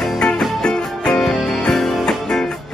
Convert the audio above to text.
(no speech)